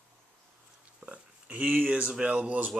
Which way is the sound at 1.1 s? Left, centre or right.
Right.